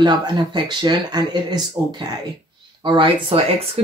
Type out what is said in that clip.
Love and affection, and it is okay. All right, so ex could